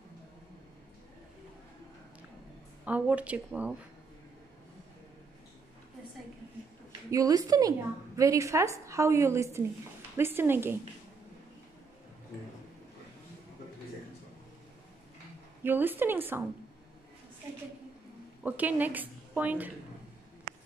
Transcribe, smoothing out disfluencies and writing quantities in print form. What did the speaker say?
Aortic valve. Yes, I can hear. You listening? Yeah. Very fast? How you listening? Listen again. You listening sound? Yes, I can hear. Okay, next point.